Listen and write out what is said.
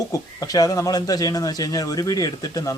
പൂക്കും. പക്ഷെ അത് നമ്മൾ എന്താ ചെയ്യണമെന്ന് വെച്ച് കഴിഞ്ഞാൽ ഒരു പിടി എടുത്തിട്ട്.